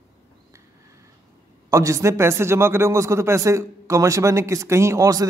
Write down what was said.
अब जिसने पैसे जमा करे होंगे उसको तो पैसे कमर्शियल बैंक ने किस कहीं और से।